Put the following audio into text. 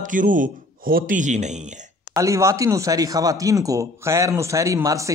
की रूह होती ही नहीं है। अलीवाती नुसैरी ख़वातीन को गैर नुसैरी मर्द से।